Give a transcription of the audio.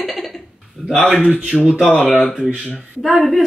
Da li bi ćutala, brate, više? Da bi bio.